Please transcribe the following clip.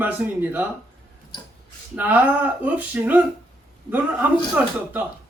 말씀입니다. 나 없이는 너는 아무것도 할 수 없다.